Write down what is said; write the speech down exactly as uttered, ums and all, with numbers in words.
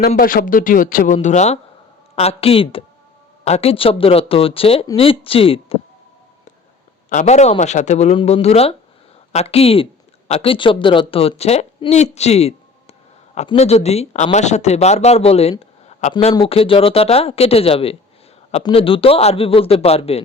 Number শব্দটি হচ্ছে বন্ধুরা আকিদ। আকিদ শব্দের অর্থ হচ্ছে নিশ্চিত। আবারও আমার সাথে বলুন বন্ধুরা, আকিদ। আকিদ শব্দের অর্থ হচ্ছে নিশ্চিত। আপনি যদি আমার সাথে বারবার বলেন, আপনার মুখে জড়তাটা কেটে যাবে, আপনি দ্রুত আরবি বলতে পারবেন।